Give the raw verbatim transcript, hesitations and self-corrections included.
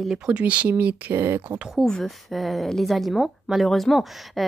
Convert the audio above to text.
Les produits chimiques qu'on trouve في les aliments, malheureusement.